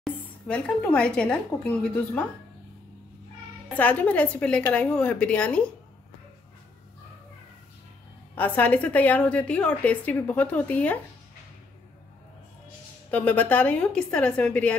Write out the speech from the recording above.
Welcome to my channel cooking with Uzma. आज जो मैं रेसिपी लेकर आई हूँ वह है बिरयानी। आसानी से तैयार हो जाती है और टेस्टी भी बहुत होती है। तो मैं बता रही हूँ किस तरह से मैं बिरयानी।